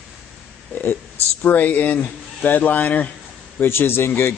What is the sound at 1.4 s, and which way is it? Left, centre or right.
Speech, left.